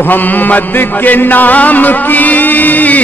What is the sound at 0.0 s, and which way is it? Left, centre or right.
Chant, left.